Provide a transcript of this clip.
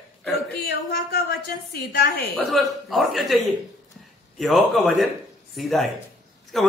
क्योंकि यहोवा का वचन सीधा है। बस बस, और क्या चाहिए? यहोवा का वचन सीधा है। इसका।